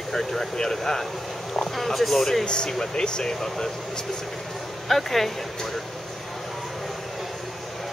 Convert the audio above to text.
Card directly out of that. Upload it and see what they say about the specific order.